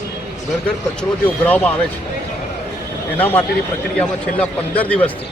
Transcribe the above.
ઘર ઘર કચરો જે ઉઘરાવવામાં આવે છે, એના માટેની પ્રક્રિયામાં છેલ્લા 15 દિવસથી.